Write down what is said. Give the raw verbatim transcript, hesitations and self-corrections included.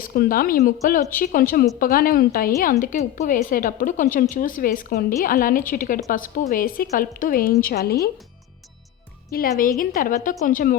వేసుకుందాం. ఈ ముక్కలు వచ్చి కొంచెం ఉప్పుగానే ఉంటాయి, అందుకే ఉప్పు వేసేటప్పుడు కొంచెం చూసి వేసుకోండి. అలానే చిటికెడు పసుపు వేసి కలుపుతూ వేయించాలి. ఇలా వేగిన తర్వాత కొంచెం.